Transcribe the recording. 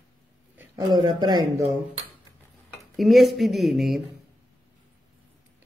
Allora prendo i miei spiedini.